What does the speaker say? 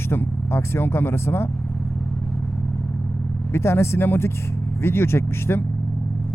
Aksiyon kamerasına. Bir tane sinematik video çekmiştim.